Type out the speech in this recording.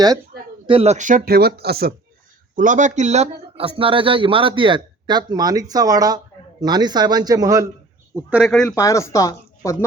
आहेत ते लक्ष ठेवत असत. कुलाबा किल्ल्यात असणाऱ्या ज्या इमारती आहेत त्यात माणिकचा वाडा, नानीसाहेबांचे महल, उत्तरेकडील पायरस्ता, पद्मा.